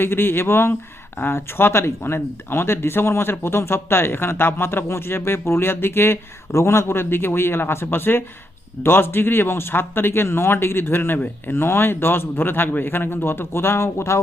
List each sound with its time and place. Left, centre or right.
0.0 s speech: left